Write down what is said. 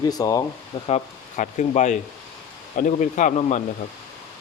ที่2นะครับขัดครึ่งใบ อันนี้ก็เป็นคราบน้ำมันนะครับ